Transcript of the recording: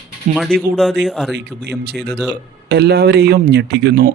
മടികൂടാതെ അറിയിക്കുകയും ചെയ്തത് എല്ലാവരെയും ഞെട്ടിക്കുന്നു.